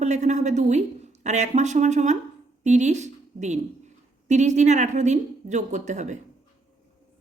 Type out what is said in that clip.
করলে এখানে হবে 2, আর এক মাস সমান সমান 30 দিন। 30 দিন আর 18 দিন যোগ করতে হবে।